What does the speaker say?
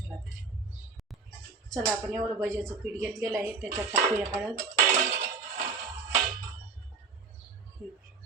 चला, आपण एवढं भज्याचं पीठ घेतलेलं आहे, त्याच्यात टाकूया हळद.